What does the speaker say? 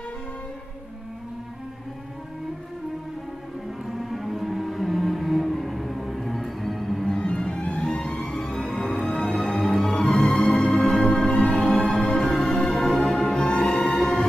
(no speech)